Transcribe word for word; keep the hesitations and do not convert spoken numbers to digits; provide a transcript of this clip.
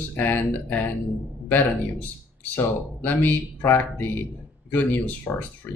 and, and better news. So let me crack the good news first for you.